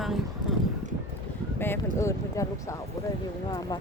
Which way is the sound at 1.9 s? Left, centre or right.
Centre.